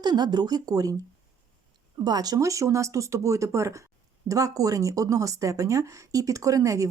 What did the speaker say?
На другий корінь. Бачимо, що у нас тут з тобою тепер два корені одного степеня і підкореневі.